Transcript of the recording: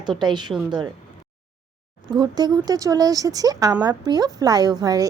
এতটাই সুন্দর। ঘুরতে ঘুরতে চলে এসেছি আমার প্রিয় ফ্লাইওভারে।